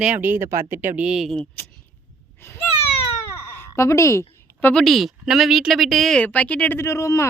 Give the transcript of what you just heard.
அப்படியே இதை பார்த்துட்டு அப்படியே பப்புட்டி பப்புட்டி நம்ம வீட்டில் போயிட்டு பக்கெட் எடுத்துகிட்டு வருவோமா?